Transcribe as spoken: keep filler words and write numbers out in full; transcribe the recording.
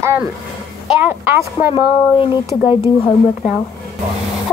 Um, ask my mom we need to go do homework now.